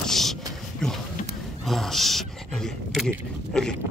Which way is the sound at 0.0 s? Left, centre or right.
Centre.